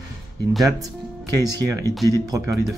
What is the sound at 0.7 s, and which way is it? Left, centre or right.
Speech, centre.